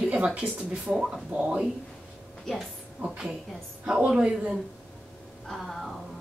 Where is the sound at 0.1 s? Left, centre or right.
Right.